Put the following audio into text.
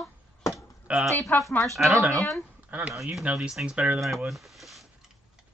Stay Puft Marshmallow Man? I don't know. You know these things better than I would.